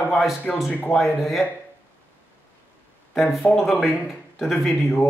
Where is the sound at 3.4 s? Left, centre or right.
Left.